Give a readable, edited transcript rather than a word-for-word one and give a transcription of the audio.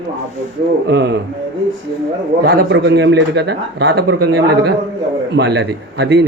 ఆపొద్దు అనేది సీఎం గారు. రాతపూర్వకంగా ఏం లేదు కదా, రాతపూర్వకంగా ఏం లేదు కదా. మళ్ళీ అది.